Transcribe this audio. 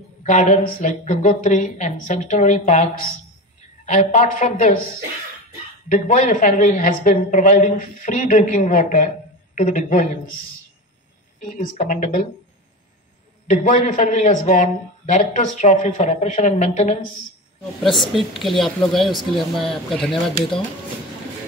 Gardens like Gangotri and Centenary Parks. And apart from this, Digboi Refinery has been providing free drinking water to the Digboians. It is commendable. Digboi Refinery has won Director's Trophy for Operation and Maintenance. Press meet के लिए आप लोग आए, उसके लिए मैं आपका धन्यवाद देता हूँ।